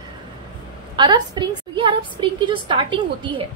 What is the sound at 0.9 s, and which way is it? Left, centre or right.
A woman's voice, centre.